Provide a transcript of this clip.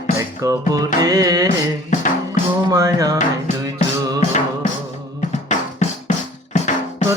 এক কবরে ঘুমায় দুইজন। তোর।